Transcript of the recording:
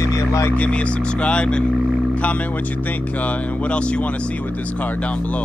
Give me a like, give me a subscribe, and comment what you think and what else you want to see with this car down below.